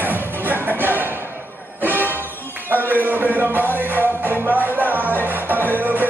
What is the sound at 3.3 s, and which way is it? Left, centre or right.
Music, right.